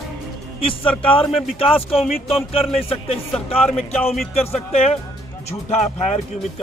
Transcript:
इस सरकार में विकास का उम्मीद तो हम कर नहीं सकते, इस सरकार में क्या उम्मीद कर सकते हैं? झूठा एफआईआर की उम्मीद।